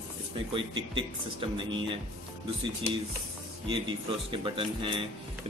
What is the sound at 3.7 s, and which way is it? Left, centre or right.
Speech, centre.